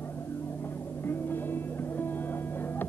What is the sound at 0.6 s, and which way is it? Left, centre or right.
Music, left.